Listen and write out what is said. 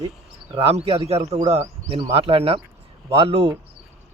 రామ్కి అధికారులతో కూడా నేను మాట్లాడినా. వాళ్ళు.